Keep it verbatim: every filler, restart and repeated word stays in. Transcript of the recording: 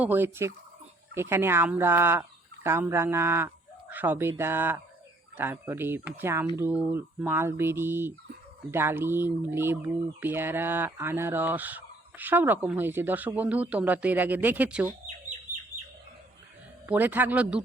হয়েছে এখানে আমড়া, কামরাঙা, সবেদা, তারপরে জামরুল, মালবেরি, ডালিম, লেবু, পেয়ারা, আনারস সব রকম হয়েছে। দর্শক বন্ধু, তোমরা তো এর আগে দেখেছো। পড়ে থাকলো দু।